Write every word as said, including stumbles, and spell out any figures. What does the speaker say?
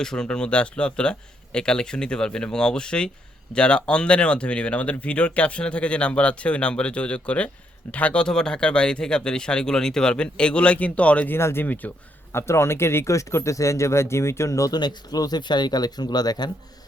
শোরুমটার মধ্যে আসলেও আপনারা এই কালেকশন নিতে পারবেন। এবং অবশ্যই যারা অনলাইনের মাধ্যমে নেবেন, আমাদের ভিডিওর ক্যাপশনে থাকে যে নাম্বার আছে, ওই নাম্বারে যোগাযোগ করে ঢাকা অথবা ঢাকার বাইরে থেকে আপনারা এই শাড়িগুলো নিতে পারবেন। এগুলাই কিন্তু অরিজিনাল জিমিচু। আপনারা অনেকে রিকোয়েস্ট করতেছেন যে ভাই, জিমিচুর নতুন এক্সক্লুসিভ শাড়ির কালেকশনগুলো দেখান।